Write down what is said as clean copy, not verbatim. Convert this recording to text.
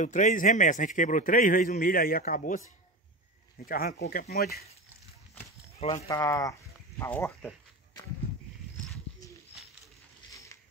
Deu três remessas, a gente quebrou três vezes o milho, aí acabou-se. A gente arrancou que é pra plantar a horta.